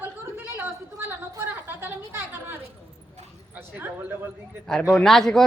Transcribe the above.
करून दिलेल्या वस्तू तुम्हाला नको राहता, त्याला मी काय करणार आहे? असे डबल डबल. अरे भाऊ, नाशिकवर.